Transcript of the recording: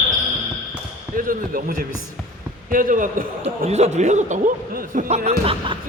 헤어졌는데 너무 재밌어. 헤어져갖고. 민수랑 둘이 헤어졌다고? 응, 수경이랑.